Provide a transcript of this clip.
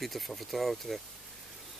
Pieter van Vertrouwen terecht.